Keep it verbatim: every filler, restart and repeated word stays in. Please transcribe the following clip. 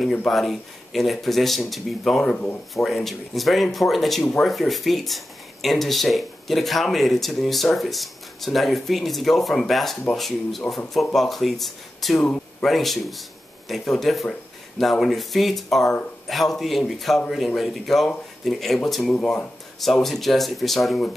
Your body in a position to be vulnerable for injury. It's very important that you work your feet into shape. Get accommodated to the new surface. So now your feet need to go from basketball shoes or from football cleats to running shoes. They feel different. Now when your feet are healthy and recovered and ready to go, then you're able to move on. So I would suggest if you're starting with